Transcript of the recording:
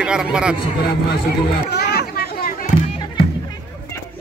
Karang Barat. Segera memasuki.